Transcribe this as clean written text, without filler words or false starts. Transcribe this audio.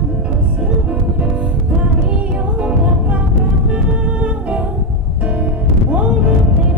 くすぐる太陽が笑う。